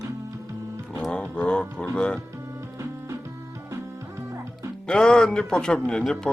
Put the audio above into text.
No, było, kurde. No, niepotrzebnie,